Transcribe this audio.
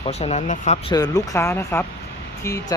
เพราะฉะนั้นนะครับเชิญลูกค้านะครับ ที่จะ